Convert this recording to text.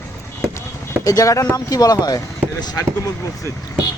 এই জায়গাটার নাম কি বলা হয়? এটা 60 গম্বুজ মসজিদ।